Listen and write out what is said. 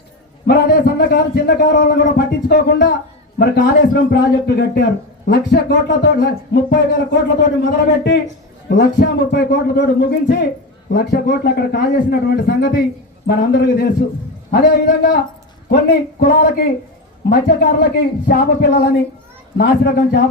మరి అదే సన్నకారు చిన్నకారు వాళ్ళని కూడా పట్టించుకోకుండా మరి కాళేశ్వరం ప్రాజెక్టు కట్టారు. 1,00,000 కోట్లతో 30,000 కోట్లతోటి మొదలుపెట్టి 1,30,000 కోట్లతోటి ముగించి 1,00,000 కోట్లు అక్కడ కాజేసినటువంటి సంగతి మనందరికీ తెలుసు. అదేవిధంగా కొన్ని కులాలకి మత్స్యకారులకి చేప పిల్లలని నాసిరకం చేప.